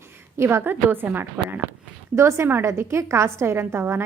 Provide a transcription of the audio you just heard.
ಇವಾಗ ದೋಸೆ ಮಾಡ್ಕೊಳ್ಳೋಣ. ದೋಸೆ ಮಾಡೋದಕ್ಕೆ ಕಾಸ್ಟ್ ಐರನ್ ತವಾನ.